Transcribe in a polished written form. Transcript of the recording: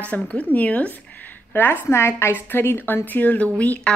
Some good news. Last night I studied until the wee